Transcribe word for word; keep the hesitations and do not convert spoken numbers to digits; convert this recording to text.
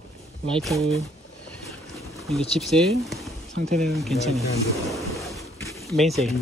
Light in the jib sail 상태는 괜찮아요. Mainsail.